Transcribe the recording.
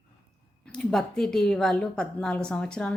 భక్తి టీవీ వాళ్ళు 14 సంవత్సరాల.